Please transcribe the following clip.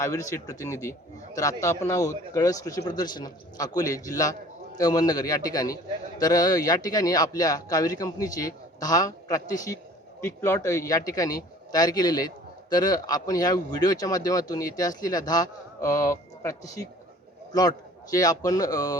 Kaveri seed प्रतिनिधी. तर आत्ता आपण आहोत कळस कृषी प्रदर्शन, अकोले, जिल्हा अहमदनगर या ठिकाणी. तर या ठिकाणी आपल्या कावेरी कंपनीचे 10 प्रात्यक्षिक पीक प्लॉट या ठिकाणी तयार केलेले आहेत. तर आपण ह्या व्हिडिओच्या माध्यमातून येथे असलेल्या 10 प्रात्यक्षिक प्लॉटचे आपण.